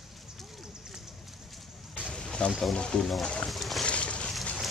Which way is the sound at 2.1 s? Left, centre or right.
Left.